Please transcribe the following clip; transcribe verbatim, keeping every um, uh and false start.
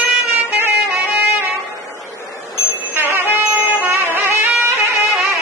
(no speech)